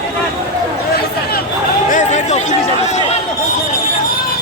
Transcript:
এই সাইড দাও, পুলিশ।